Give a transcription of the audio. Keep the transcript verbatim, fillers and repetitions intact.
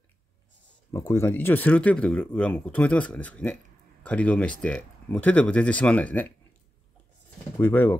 まあ、こういう感じ。一応セロテープで裏裏もこう止めてますからね、少しね。仮止めして。もう手でも全然閉まんないですね。こういう場合は。